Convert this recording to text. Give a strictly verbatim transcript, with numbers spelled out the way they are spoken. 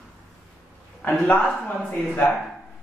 And the last one says that.